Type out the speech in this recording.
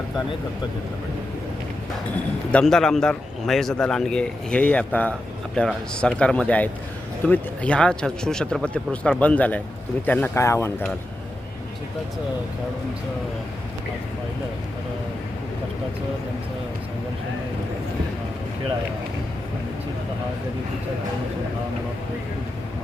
अर्थाने दत्तक घेतलं पाहिजे. दमदार आमदार महेशदादा लांडगे हेही आता आपल्या सरकारमध्ये आहेत. तुम्ही ह्या शिवछत्रपती पुरस्कार बंद झाला आहे, तुम्ही त्यांना काय आवाहन कराल? निश्चितच खेळाडूंचं आज पाहिलं तर खूप कष्टाचं त्यांचं संघर्षमय खेळ आहे हा. आणि निश्चित हा गरिबीचा खेळ नसून हा मला वाटतं खूप.